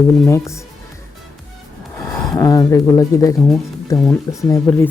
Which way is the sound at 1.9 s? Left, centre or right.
Centre.